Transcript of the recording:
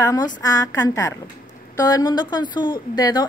Vamos a cantarlo. Todo el mundo con su dedo.